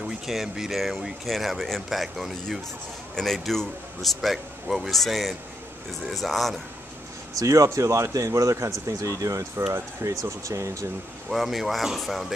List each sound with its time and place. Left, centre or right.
0.3 s speech: centre
7.3 s speech: right
10.0 s speech: right
10.4 s speech: right
11.2 s speech: centre